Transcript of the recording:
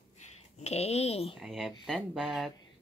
Okay. I have 10 baht.